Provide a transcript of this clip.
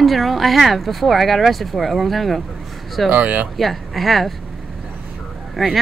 In general, I have before. I got arrested for it a long time ago. So. Oh, yeah? Yeah, I have. Right now.